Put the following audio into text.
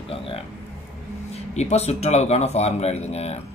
இருக்காங்க. இப்போ சுற்றளவுக்கான ஃபார்முலா எழுதுங்க.